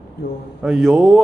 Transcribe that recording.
여호와.